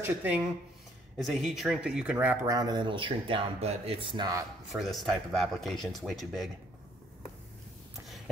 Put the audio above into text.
Such a thing as a heat shrink that you can wrap around and it'll shrink down, but it's not for this type of application. It's way too big.